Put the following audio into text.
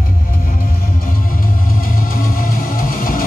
(no speech)